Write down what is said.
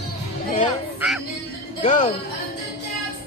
Go!